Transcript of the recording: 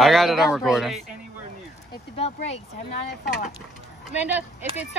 I got it on recording. Anywhere near. If the belt breaks, I'm not at fault. Amanda, if it